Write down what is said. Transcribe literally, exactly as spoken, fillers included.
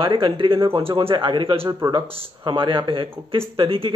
हमारे कंट्री के अंदर कौन से कौन से एग्रीकल्चरल प्रोडक्ट्स हमारे यहाँ पे है, किस तरीके।